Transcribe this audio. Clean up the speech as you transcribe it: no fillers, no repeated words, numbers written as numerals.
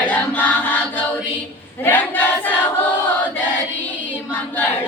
ಮಹಾಗೌರಿ ರಂಗ ಸಹೋದರಿ ಮಂಗಳ.